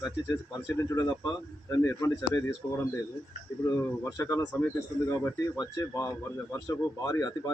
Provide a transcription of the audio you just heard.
వచ్చి చేసి పరిశీలించడం తప్ప దాన్ని ఎటువంటి చర్య తీసుకోవడం లేదు. ఇప్పుడు వర్షాకాలం సమీపిస్తుంది కాబట్టి వచ్చే వర్షపు భారీ అతి భారీ.